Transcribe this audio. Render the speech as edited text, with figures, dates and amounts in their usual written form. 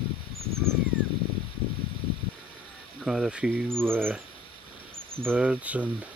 Quite a few birds and